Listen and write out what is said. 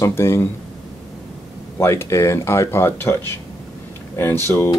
Something like an iPod Touch. And so